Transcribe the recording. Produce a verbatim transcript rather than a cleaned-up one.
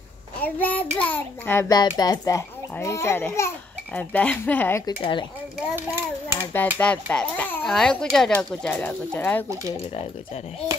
아바바바. 아이고 잘해. 아바바. 아이고 잘해. 아바바바바. 아이고 잘해. 아이고 잘해. 아이고 잘해. 아이고 잘해. 아이고 잘해.